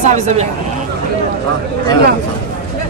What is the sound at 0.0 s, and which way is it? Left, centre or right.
Speech, centre.